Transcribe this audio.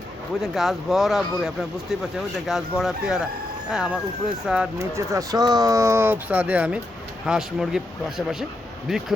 ওই যে গাছ বরাবর আপনারা বুঝতেই পারছেন, ওই যে গাছ ভরা পেয়ারা। হ্যাঁ, আমার উপরে ছাদ, নিচে ছাদ, সব ছাদে আমি হাঁস মুরগির পাশাপাশি বৃক্ষ।